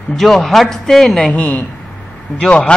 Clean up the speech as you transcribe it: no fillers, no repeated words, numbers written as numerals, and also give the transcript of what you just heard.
जो हटते नहीं, जो।